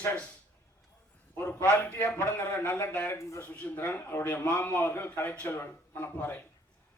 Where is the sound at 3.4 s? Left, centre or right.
Left.